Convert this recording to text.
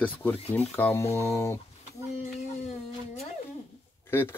Scurt timp, cam cred că